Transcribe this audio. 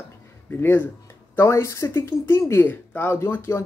Beleza? Então é isso que você tem que entender, tá? Eu dei aqui uma